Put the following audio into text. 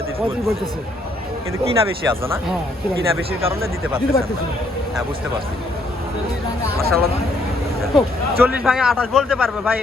35 বলতেছে। কিন্তু কিনা বেশি আছে না? হ্যাঁ, কিনা কিনা বেশির কারণে দিতে পারতেছেন না। দিতে পারতেছি না। হ্যাঁ, বুঝতে পারছি। মাশাআল্লাহ। 40 ভাঙে 28 বলতে পারবে ভাই।